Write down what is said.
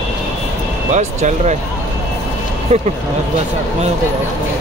बस चल रहा है. बस.